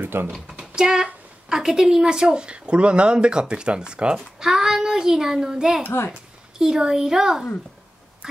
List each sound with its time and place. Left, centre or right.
0.0 s speech: right
0.3 s a child's voice: centre